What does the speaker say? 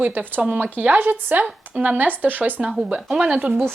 В цьому макіяжі, це нанести щось на губи. У мене тут був